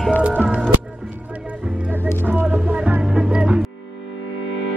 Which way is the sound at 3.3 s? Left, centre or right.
Right.